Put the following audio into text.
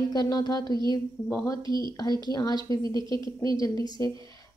करना था। तो ये बहुत ही हल्की आंच पे भी देखिए कितनी जल्दी से।